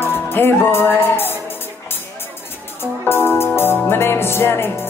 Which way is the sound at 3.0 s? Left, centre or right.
Left.